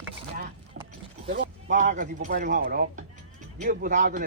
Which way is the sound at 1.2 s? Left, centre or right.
Right.